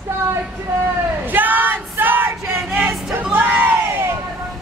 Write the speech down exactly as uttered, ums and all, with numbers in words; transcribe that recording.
John Sargent is to blame!